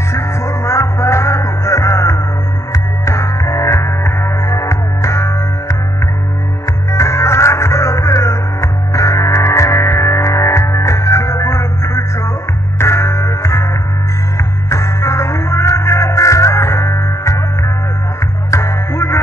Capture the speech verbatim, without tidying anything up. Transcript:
She put my Bible down. I could have been, could have been a preacher, but the one I got now would not.